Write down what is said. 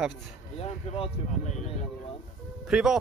Haft. Vi gör en privat trupp på Milan, Johan. Privat.